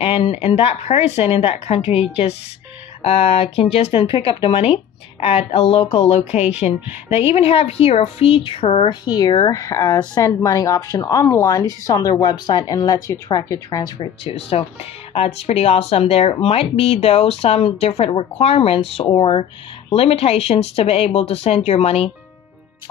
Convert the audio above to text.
And that person in that country just can just then pick up the money at a local location. They even have here a feature here, send money option online. This is on their website and lets you track your transfer too. So it's pretty awesome. There might be though some different requirements or limitations to be able to send your money.